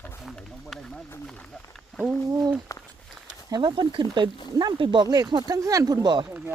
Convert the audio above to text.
เขาทางไหนน้องบ่ได้มาเบิ่งดุนละ โอ้ ให้ว่าเพิ่นขึ้นไปนำไปบอกเลขฮอดทั้งเฮือนพุ่นบ่